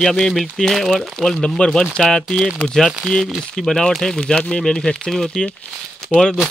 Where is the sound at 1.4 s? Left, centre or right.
Left.